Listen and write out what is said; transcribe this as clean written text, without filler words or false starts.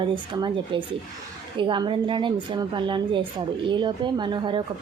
తీసుకోమని చెప్పేసి. ఇక అమరేంద్రనే మిస్సమ్మ పనులన్నీ చేస్తాడు. ఈలోపే మనోహర్ ఒక.